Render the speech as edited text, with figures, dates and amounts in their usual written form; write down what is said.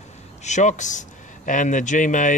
shocks and the Gmade